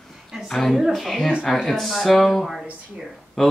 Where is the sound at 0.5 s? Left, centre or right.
Centre.